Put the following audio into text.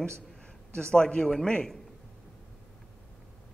Just like you and me.